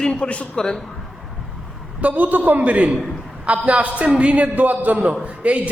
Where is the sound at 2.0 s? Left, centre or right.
Right.